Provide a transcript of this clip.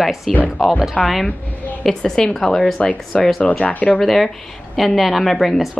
I see like all the time. It's the same color as like Sawyer's little jacket over there. And then I'm gonna bring this